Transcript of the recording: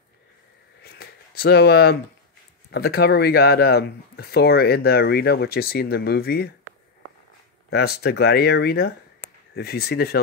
So, on the cover we got Thor in the arena, which you see in the movie. That's the Gladiator Arena. If you've seen the film,